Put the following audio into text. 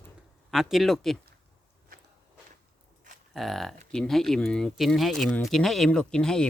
อ่ะกินลูกกิน กินให้อิ่ม กินให้อิ่ม กินให้อิ่มลูกกินให้อิ่ม